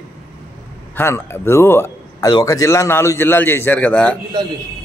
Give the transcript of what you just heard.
ఇప్పుడు అది ఒక జిల్లా 4 జిల్లాలు చేశారు కదా. జిల్లాలు చేశారు.